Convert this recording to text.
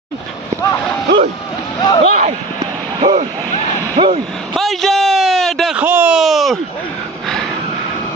এই যে দেখো।